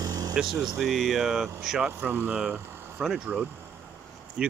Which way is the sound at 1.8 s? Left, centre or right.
Right.